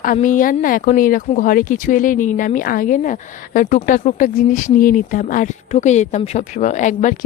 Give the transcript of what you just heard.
আমি আর না এখন এইরকম ঘরে কিছু এলে নিই না। আমি আগে না টুকটাক টুকটাক জিনিস নিয়ে নিতাম আর ঠকে যেতাম সবসময়। একবার।